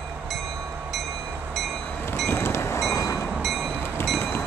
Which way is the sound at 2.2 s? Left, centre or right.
Left.